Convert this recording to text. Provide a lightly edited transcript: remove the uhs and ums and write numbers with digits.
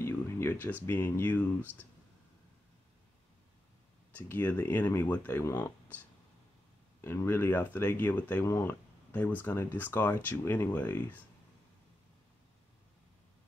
And you're just being used to give the enemy what they want. And really, after they get what they want, they was going to discard you anyways.